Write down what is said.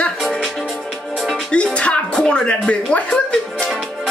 He top corner that bit. What?